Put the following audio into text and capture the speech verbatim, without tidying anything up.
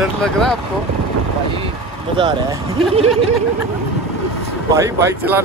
डर लग रहा है आपको? भाई मजा आ रहा है। भाई बाइक चलाने।